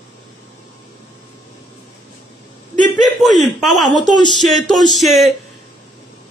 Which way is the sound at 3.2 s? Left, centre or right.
Centre.